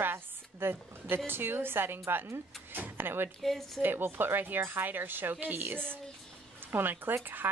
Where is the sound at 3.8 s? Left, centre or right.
Right.